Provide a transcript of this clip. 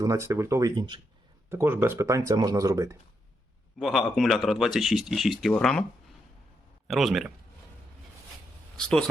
12-вольтовий інший. Також без питань це можна зробити. Вага акумулятора 26,6 кг. Розміри 100.